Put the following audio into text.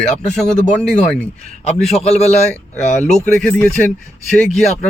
আপনার সঙ্গে তো বন্ডিং হয়নি। আপনি সকালবেলায় লোক রেখে দিয়েছেন, সে গিয়ে আপনার